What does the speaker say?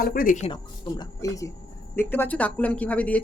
ভালো করে দেখে নাও তোমরা। এই যে দেখতে পাচ্ছ দাগগুলো আমি কীভাবে দিয়েছি।